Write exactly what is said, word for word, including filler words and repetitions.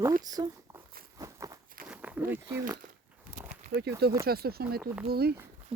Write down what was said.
Кукурудзу. Проти, проти того часу, що ми тут були.